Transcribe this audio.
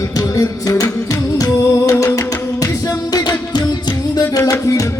കുളിർച്ചൊരിക്കുന്നു. വിഷം വിതയ്ക്കും ചിന്തകളഖിലം.